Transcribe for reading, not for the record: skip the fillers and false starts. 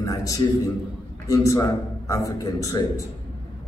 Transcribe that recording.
Achieving intra-African trade.